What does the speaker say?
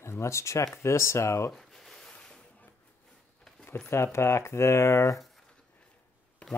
And let's check this out. Put that back there.